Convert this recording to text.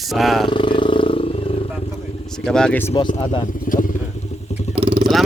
Ah. Si Kabagis Boss Adan. Salamat.